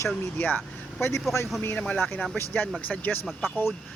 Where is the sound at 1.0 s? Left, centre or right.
Left.